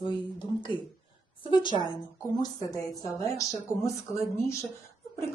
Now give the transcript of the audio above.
Свої думки. Звичайно, комусь це дається легше, комусь складніше. Наприклад,